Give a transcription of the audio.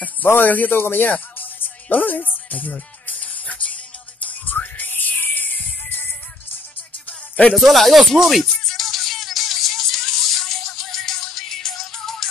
Vamos a decir todo mañana. No lo ves. Aquí voy. ¡Ey, no sola! ¡Adiós, Ruby!